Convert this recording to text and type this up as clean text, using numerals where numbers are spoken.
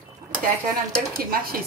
त्याच्यानंतर खिमा.